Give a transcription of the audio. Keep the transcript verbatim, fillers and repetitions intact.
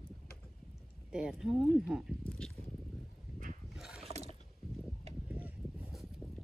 แดดฮ้อนฮ้อน